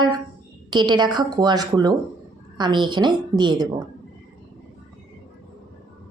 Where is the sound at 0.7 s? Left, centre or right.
Centre.